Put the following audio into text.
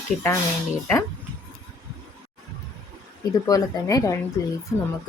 കിട്ടാൻ വേണ്ടിയിട്ട്. ഇതുപോലെ തന്നെ രണ്ട് ലീഫ് നമുക്ക്.